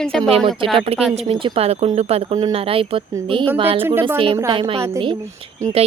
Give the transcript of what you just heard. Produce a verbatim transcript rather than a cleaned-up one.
So మేము వచ్చేటప్పటికి ఇంచుమించు పదకొండు పదకొండున్నర అయిపోతుంది. వాళ్ళు కూడా సేమ్ టైం అయింది. ఇంకా.